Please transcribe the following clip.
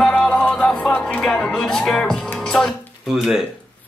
Who is that?